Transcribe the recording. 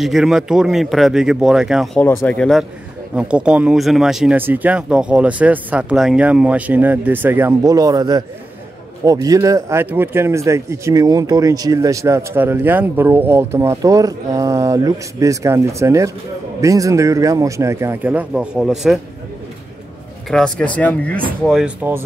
24 ming probegi bor ekan xolos akalar. Qo'qonni o'zini mashinasi ekan, xudo xolasa saqlangan mashina desak ham bo'laveradi. Xo'p, yili aytib o'tganimizdek 2014-yilda ishlab chiqarilgan, 1.6 motor, lyuks bez konditsioner, benzinda yurgan mashina ekan akalar, xudo xolasa. Kraskasi ham 100% toza.